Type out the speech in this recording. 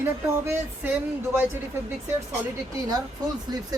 ইনারটা হবে same Dubai cherry ফেব্রিক্সের solid একটি ইনার, ফুল স্লিভসের।